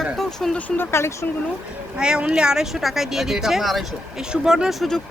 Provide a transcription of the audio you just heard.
এত সুন্দর সুন্দর কালেকশনগুলো ভাইয়া অনলি 250 টাকায় দিয়ে দিচ্ছে। এই সুবর্ণ সুযোগ।